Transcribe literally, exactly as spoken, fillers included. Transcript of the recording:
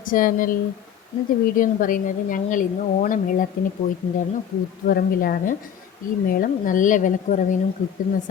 Channel. ഇന്നത്തെ video എന്ന് പറയുന്നത് ഞങ്ങൾ ഇന്ന് ഓണമേളത്തിന് പോയിട്ടുണ്ടായിരുന്നു. കൂത്തുപറമ്പിലാണ് ഈ മേളം. നല്ല വിലക്കുറവിനും കിട്ടുന്ന.